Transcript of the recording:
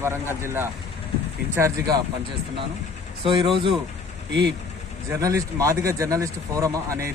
వరంగల్ జిల్లా ఇన్ఛార్జిగా పనిచేస్తున్నాను. సో ఈరోజు ఈ మాదిగ జర్నలిస్ట్ ఫోరం అనేది.